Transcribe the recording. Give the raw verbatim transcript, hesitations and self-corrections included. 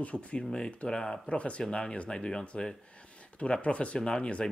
Usług firmy, która profesjonalnie znajdujący, która profesjonalnie zajmuje